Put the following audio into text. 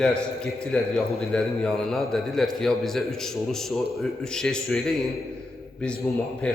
Gittiler Yahudilerin yanına, dediler ki ya bize üç şey söyleyin. Biz bu